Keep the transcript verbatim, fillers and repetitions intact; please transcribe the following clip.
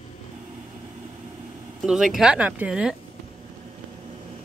Looks like Catnap did it.